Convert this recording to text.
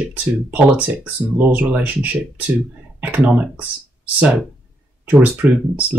To politics and law's relationship to economics. So, jurisprudence.